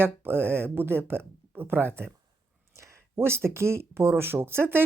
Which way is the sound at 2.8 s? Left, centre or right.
Right.